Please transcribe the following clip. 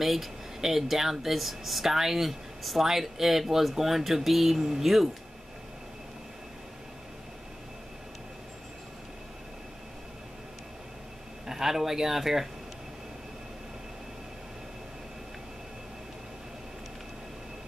Make it down this sky slide, it was going to be you. How do I get off here?